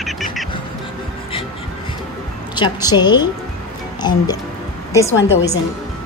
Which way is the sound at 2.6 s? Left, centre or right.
Centre.